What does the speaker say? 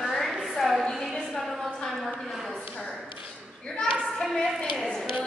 So you need to spend a little time working on those turns. Your dog's commitment is really